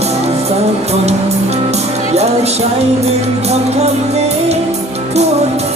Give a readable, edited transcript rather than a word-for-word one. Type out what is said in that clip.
สักคน อยากใช้หนึ่งคำคำนี้ พูด